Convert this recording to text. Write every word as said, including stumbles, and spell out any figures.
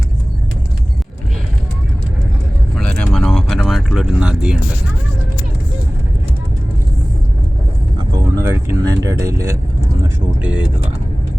വളരെ മനോഹരമായിട്ടുള്ളൊരു നദിയുണ്ട്. അപ്പോൾ ഊണ് കഴിക്കുന്നതിന്റെ ഇടയിൽ ഒന്ന് ഷൂട്ട് ചെയ്തതാണ്.